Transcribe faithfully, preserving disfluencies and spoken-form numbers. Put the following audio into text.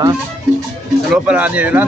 Saludos para Daniel Yolanda.